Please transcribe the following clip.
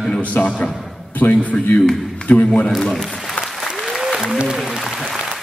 In Osaka, playing for you, doing what I love. I know that.